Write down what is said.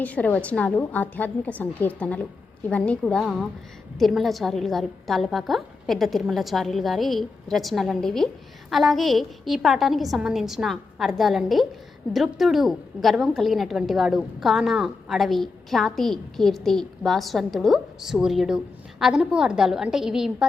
ఈశ్వర వచనాలు, ఆధ్యాత్మిక సంకీర్తనలు ఇవన్నీ కూడా తిరుమలాచార్యులు గారి, తాళ్ళపాక పెద్ద తిరుమలాచార్యులు గారి రచనలండి ఇవి. అలాగే ఈ పాఠానికి సంబంధించిన అర్థాలండి. దృప్తుడు గర్వం కలిగినటువంటి వాడు, కానా అడవి, ఖ్యాతి కీర్తి, భాస్వంతుడు సూర్యుడు. అదనపు అర్థాలు అంటే ఇవి.